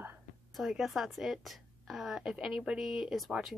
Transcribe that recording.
So I guess that's it. If anybody is watching